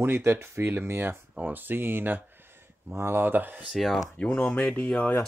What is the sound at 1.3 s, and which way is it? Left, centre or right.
Speech, right.